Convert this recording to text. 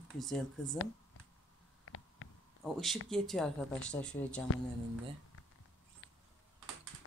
Güzel kızım. O ışık yetiyor arkadaşlar şöyle camın önünde.